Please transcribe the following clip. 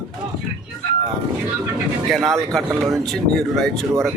Canal కట్టలో నుంచి నీరు రాయచూరు వరకు.